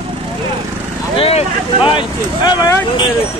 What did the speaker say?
ভাই।